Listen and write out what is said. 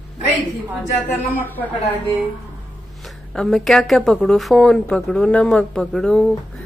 गई थी पूजा तो नमक पकड़ा दे। अब मैं क्या क्या पकड़ू? फोन पकड़ू, नमक पकड़ू।